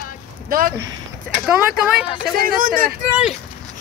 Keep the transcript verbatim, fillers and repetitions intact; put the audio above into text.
Dog. ¿Cómo es? ¿Cómo es? Segundo strike.